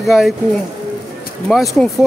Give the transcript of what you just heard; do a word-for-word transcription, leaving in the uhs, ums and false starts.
Aí com mais conforto.